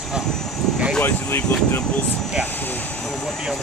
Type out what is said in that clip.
Okay. Otherwise you leave little dimples. Yeah, little whoopee on the